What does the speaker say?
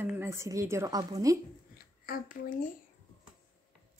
سيليا يديروا abonner. Abonner.